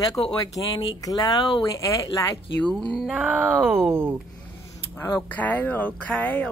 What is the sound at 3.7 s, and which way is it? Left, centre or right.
Speech, right.